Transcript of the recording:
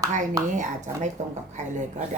ไพ่นี้อาจจะไม่ตรงกับใครเลยก็ได้